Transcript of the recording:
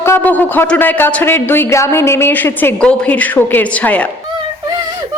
শোকাবহ ঘটনায় কাছাড়ের দুই গ্রামে নেমে এসেছে গভীর শোকের ছায়া।